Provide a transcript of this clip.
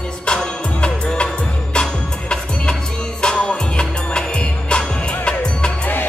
This party and these girls looking at me. Skinny jeans on, and you know my head.